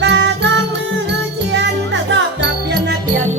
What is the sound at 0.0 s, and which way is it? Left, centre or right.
Music, right.